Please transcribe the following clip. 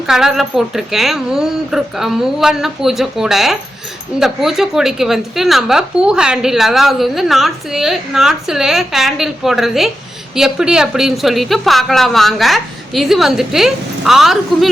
கலரில் போட்டிருக்கேன். மூவண்ண பூஜை கூடை. இந்த பூஜை கூடைக்கு வந்துட்டு நம்ம பூ ஹேண்டில், அதாவது வந்து நாட்ஸில் ஹேண்டில் போடுறது எப்படி அப்படின்னு சொல்லிட்டு பார்க்கலாம் வாங்க. இது வந்துட்டு 6 குமிழ்.